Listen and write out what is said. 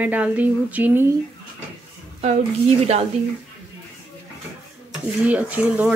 मैं डाल दी हूँ चीनी और घी भी डाल दी हूँ, घी और चीनी दोनों।